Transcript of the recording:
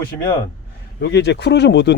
보시면 여기 이제 크루즈 모드.